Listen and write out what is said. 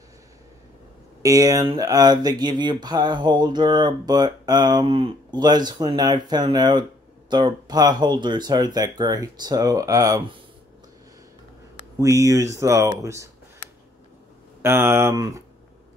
And they give you a pot holder, but Leslie and I found out their pot holders aren't that great, so we use those.